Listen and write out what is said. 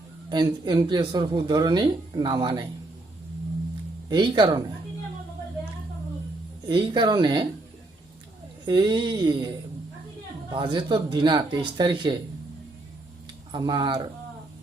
NPSৰ শুধৰণি নামানে। এই কাৰণে এই বাজেটৰ দিনা 23 তাৰিখে আমাৰ।